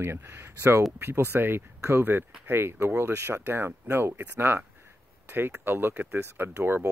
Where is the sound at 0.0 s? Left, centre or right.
Right.